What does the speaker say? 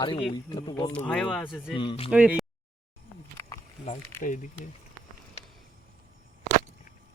আরে ওইটা তো গন্ডগোল। ভয়ও আছে যে। ওই লাইটটা এদিকে।